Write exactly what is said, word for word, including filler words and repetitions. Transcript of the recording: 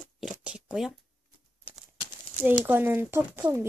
이렇게 있고요. 네, 이거는 퍼프.